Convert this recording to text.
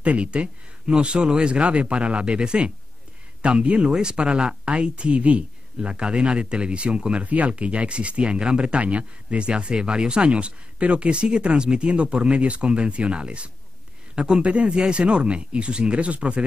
Satélite no solo es grave para la BBC, también lo es para la ITV, la cadena de televisión comercial que ya existía en Gran Bretaña desde hace varios años, pero que sigue transmitiendo por medios convencionales. La competencia es enorme y sus ingresos procedentes